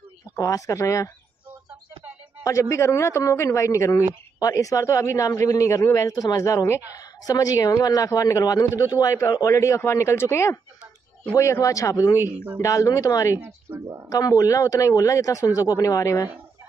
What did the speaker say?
बकवास कर रहे हैं। और जब भी करूँगी ना तुम लोगों को इन्वाइट नहीं करूँगी। और इस बार तो अभी नाम रिवील नहीं कर रही हूँ, वैसे तो समझदार होंगे, समझ ही गए होंगे, वरना अखबार निकलवा दूँगी। तो तुम्हारे ऑलरेडी अखबार निकल चुके हैं, वही अखबार छाप दूँगी, डाल दूँगी तुम्हारे। कम बोलना, उतना ही बोलना जितना सुन सको अपने बारे में।